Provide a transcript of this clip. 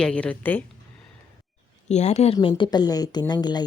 ಆಗಿರುತ್ತೆ. ಯಾರ್ಯಾರು ಮೆಂತೆ ಪಲ್ಯ ತಿನ್ನಂಗಿಲ್ಲ.